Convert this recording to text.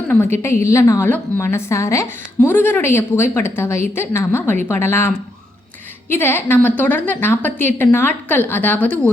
நம்ம கிட்ட இல்லைனாலும் மனசார முருகருடைய புகைப்படத்தை வைத்து நாம் வழிபடலாம். இதை நம்ம தொடர்ந்து 48 நாட்கள், அதாவது